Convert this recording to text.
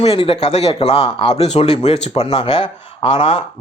என்கிட்ட கதை கேட்கலாம் அப்படின்னு சொல்லி முயற்சி பண்ணாங்க. ஆனால்